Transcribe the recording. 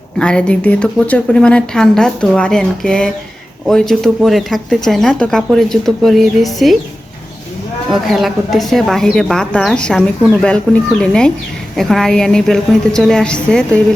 আর এদিক দিয়ে তো প্রচুর পরিমাণে ঠান্ডা, তো আরিয়ানকে ওই জুতো পরে থাকতে চায় না, তো কাপড়ের জুতো পরিয়ে দিছি। ও খেলা করতেছে, বাহিরে বাতাস, আমি কোনো ব্যালকনি খুলি নাই। এখন আরিয়ান এই ব্যালকনিতে চলে আসছে। তো এই।